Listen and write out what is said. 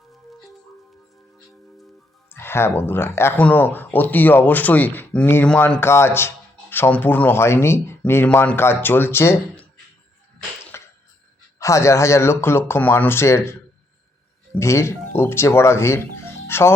হ্যাঁ বন্ধুরা, এখনও অতি অবশ্যই নির্মাণ কাজ সম্পূর্ণ হয়নি, নির্মাণ কাজ চলছে। হাজার হাজার লক্ষ লক্ষ মানুষের ভিড়, উপচে পড়া ভিড়। শহর।